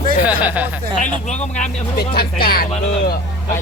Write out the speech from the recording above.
ถ่ายรูปรวมงามๆเนี่ย เป็นทางการเบอร์